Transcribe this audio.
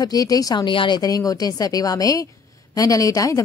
ထွက်ပြေးတိမ်းရှောင်နေရတဲ့သတင်းကိုတင်ဆက်ပေးပါမယ်။မန္တလေးတိုင်း။